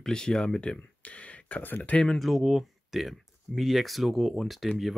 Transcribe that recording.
Üblich hier mit dem Colors Entertainment Logo, dem Miniacs Logo und dem jeweiligen.